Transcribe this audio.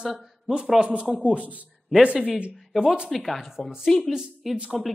Nos próximos concursos. Nesse vídeo, eu vou te explicar de forma simples e descomplicada.